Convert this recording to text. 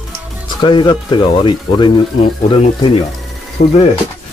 使い勝手が悪い、俺の手には。それで、